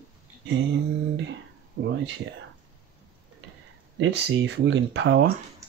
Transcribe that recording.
And right here, let's see if we can power.